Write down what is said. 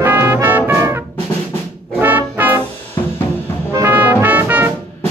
(no speech)